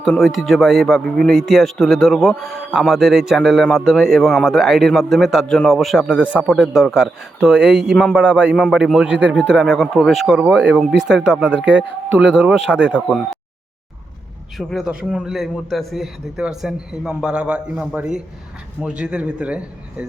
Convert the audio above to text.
ঐতিহ্যবাহী বা বিভিন্ন ইতিহাস তুলে ধরবো আমাদের এই চ্যানেলের মাধ্যমে এবং আমাদের আইডির মাধ্যমে। তার জন্য অবশ্যই আপনাদের সাপোর্টের দরকার। তো এই ইমামবাড়া বা ইমামবাড়ি মসজিদের ভিতরে আমি এখন প্রবেশ করব এবং বিস্তারিত আপনাদেরকে তুলে ধরবো, সাথে থাকুন। সুপ্রিয় দর্শক মণ্ডলী, এই মুহূর্তে আছি, দেখতে পাচ্ছেন ইমামবাড়া বা ইমামবাড়ি মসজিদের ভিতরে। এই।